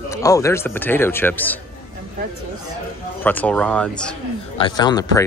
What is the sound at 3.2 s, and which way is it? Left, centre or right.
Speech, centre.